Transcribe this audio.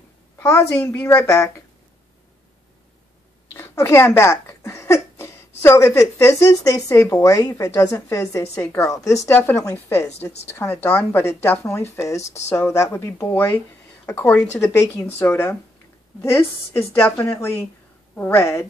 Pausing, be right back. Okay, I'm back. So if it fizzes, they say boy. If it doesn't fizz, they say girl. This definitely fizzed. It's kind of done, but it definitely fizzed. So that would be boy, according to the baking soda. This is definitely red.